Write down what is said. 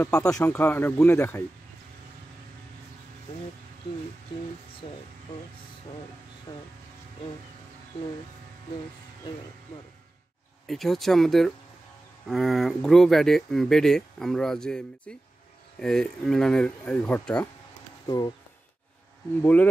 পাতা সংখ্যা গুনে দেখাই। 1 2 3 4 5 6 7 8 9 10 11 12। এটা হচ্ছে আমাদের গ্রো বেডে আমরা যে এই মিলানের এই ঘরটা। তো বলে।